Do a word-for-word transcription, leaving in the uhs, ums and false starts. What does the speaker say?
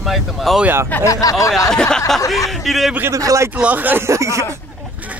Oh ja. Oh ja. Iedereen begint ook gelijk te lachen.